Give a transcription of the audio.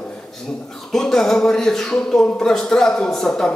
Кто-то говорит, что-то он проштрафился там.